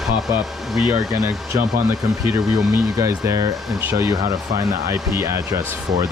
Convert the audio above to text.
Pop up. We are gonna jump on the computer. We will meet you guys there and show you how to find the IP address for